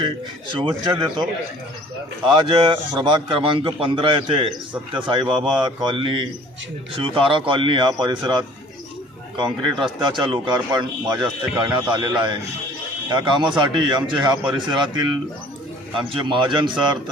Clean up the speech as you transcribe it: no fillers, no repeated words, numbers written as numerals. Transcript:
शुभेच्छा देतो. आज प्रभाग क्रमांक 15 येथे सत्यसाईबाबा कॉलनी, शिवतारा कॉलनी ह्या परिसरात कॉन्क्रीट रस्त्याच्या लोकार्पण माझ्या हस्ते करण्यात आलेलं आहे. या कामासाठी आमचे ह्या परिसरातील आमचे महाजन सर.